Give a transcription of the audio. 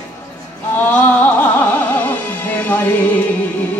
Ave Maria.